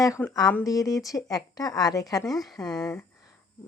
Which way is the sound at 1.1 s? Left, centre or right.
Left.